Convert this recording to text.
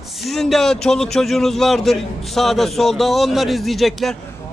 Sizin de çoluk çocuğunuz vardır sağda solda, onlar izleyecekler.